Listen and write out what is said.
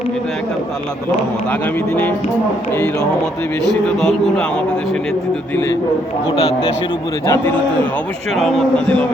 এটা একান্ত আল্লাহ তাআলার রহমত। আগামী দিনে এই রহমতে বেষ্টিত দলগুলো আমাদের দেশে নেতৃত্ব দিলে গোটা দেশের উপরে, জাতির উপরে অবশ্যই রহমত নাজিল হবে।